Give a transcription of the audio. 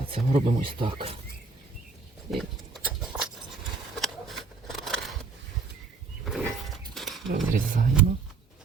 Це робимо ось так. І розрізаємо.